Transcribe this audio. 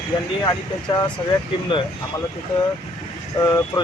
यांनी आणि त्यांच्या सगळ्या टीमनं आम्हाला तिथं.